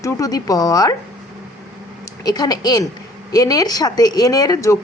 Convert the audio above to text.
2 to the power এখানে N, N এর সাথে এন এর যোগ।